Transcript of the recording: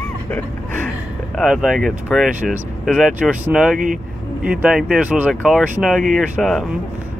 I think it's precious. Is that your Snuggie? You think this was a car Snuggie or something?